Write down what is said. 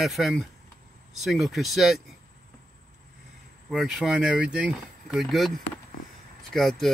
FM single cassette. Works fine, everything. Good, good. It's got the